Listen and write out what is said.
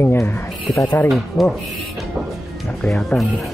Kita cari. Oh, nggak kelihatan.